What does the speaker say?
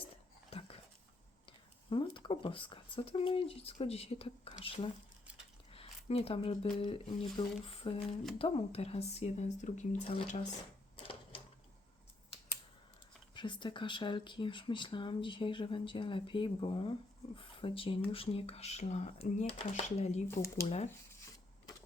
Tak. Matko Boska, co to moje dziecko dzisiaj tak kaszle? Nie tam, żeby nie był w domu teraz jeden z drugim cały czas. Przez te kaszelki już myślałam dzisiaj, że będzie lepiej, bo w dzień już nie kaszleli w ogóle.